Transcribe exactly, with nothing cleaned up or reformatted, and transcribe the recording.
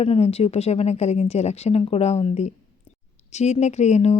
నుంచి ఉపశమనం కలిగించే లక్షణం కూడా ఉంది. జీర్ణక్రియను.